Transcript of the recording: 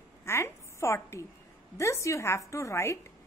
and 40. This you have to write.